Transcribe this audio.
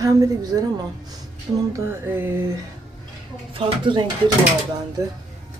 Pembe de güzel ama bunun da farklı renkleri var bende.